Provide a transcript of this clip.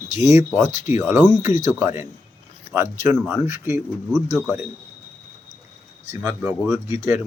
যে পথটি অলঙ্কৃত করেন, পাঁচজন মানুষকে উদ্বুদ্ধ করেন। শ্রীমদ্ ভগবদ্গীতার।